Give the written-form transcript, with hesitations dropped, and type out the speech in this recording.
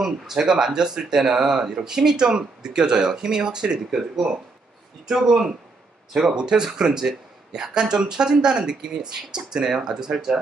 제가 만졌을 때는 이렇게 힘이 좀 느껴져요. 힘이 확실히 느껴지고, 이쪽은 제가 못해서 그런지 약간 좀 처진다는 느낌이 살짝 드네요. 아주 살짝.